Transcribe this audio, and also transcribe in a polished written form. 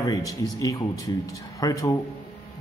Average is equal to total.